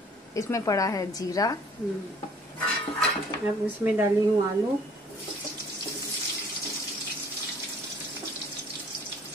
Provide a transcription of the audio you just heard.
इसमें पड़ा है जीरा। अब इसमें डाली हूँ आलू।